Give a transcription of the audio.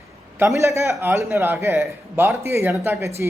தமிழக ஆளுநராக பாரதிய ஜனதா கட்சி.